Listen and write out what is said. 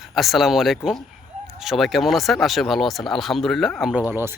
আসসালামু আলাইকুম, সবাই কেমন আছেন? আশা ভালো আছেন। আলহামদুলিল্লাহ আমরা ভালো আছি।